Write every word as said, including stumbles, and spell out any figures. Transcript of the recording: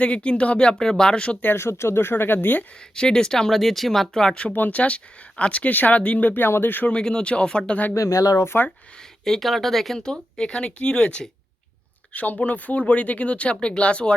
থেকে কিনতে হবে আপনার বারোশো, তেরোশো, চোদ্দোশো টাকা দিয়ে। সেই ড্রেসটা আমরা দিয়েছি মাত্র আটশো পঞ্চাশ। আজকে সারা দিনব্যাপী আমাদের শোরুমে কিন্তু হচ্ছে অফারটা থাকবে, মেলার অফার। এই কালারটা দেখেন তো, এখানে কি রয়েছে, সম্পূর্ণ ফুল বডিতে কিন্তু হচ্ছে আপনি গ্লাস ওয়ার্ক।